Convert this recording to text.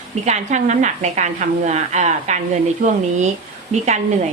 มีการชั่งน้ำหนักในการทำเงินการเงินในช่วงนี้ มีการเหนื่อย